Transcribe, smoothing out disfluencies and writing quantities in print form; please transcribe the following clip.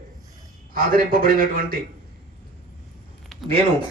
ఆదరింపబడినటువంటి నేను.